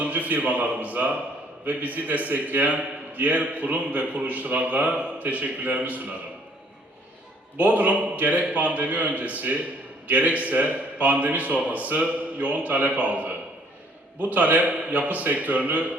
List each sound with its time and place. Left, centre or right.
0.0 s a man's voice: right
7.5 s a man's voice: right